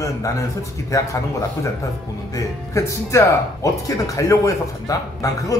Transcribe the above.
나는 솔직히 대학 가는 거 나쁘지 않다 보는데, 그냥 진짜 어떻게든 가려고 해서 간다? 난 그건.